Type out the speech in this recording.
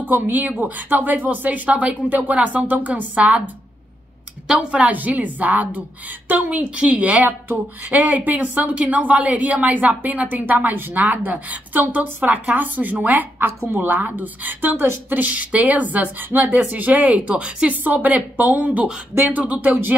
Comigo. Talvez você estava aí com teu coração tão cansado, tão fragilizado, tão inquieto, ei, pensando que não valeria mais a pena tentar mais nada. São tantos fracassos, não é? Acumulados, tantas tristezas, não é desse jeito? Se sobrepondo dentro do teu dia.